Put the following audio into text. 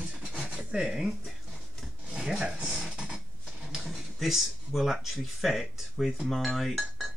I think, yes, this will actually fit with my